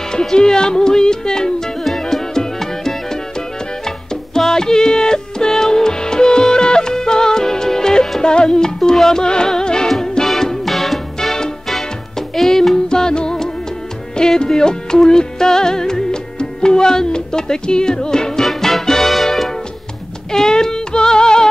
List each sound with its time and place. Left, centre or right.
0.1 s music: left
1.9 s music: centre
12.4 s music: centre
12.7 s music: left
18.4 s music: centre
20.2 s female singing: centre